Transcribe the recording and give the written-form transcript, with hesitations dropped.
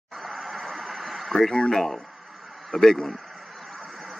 Great horned owl, a big one.